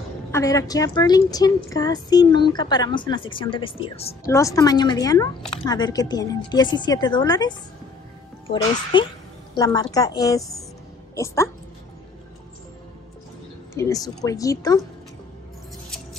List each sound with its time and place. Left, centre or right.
0.3 s a woman's voice: centre
8.9 s a woman's voice: centre
13.7 s a woman's voice: centre